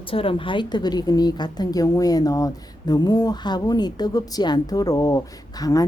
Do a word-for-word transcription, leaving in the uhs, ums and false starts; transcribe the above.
처럼 화이트 그리니 같은 경우에는 너무 화분이 뜨겁지 않도록 강한.